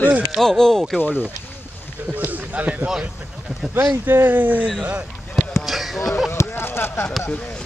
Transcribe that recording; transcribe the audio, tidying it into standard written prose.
Oh, qué boludo. 20.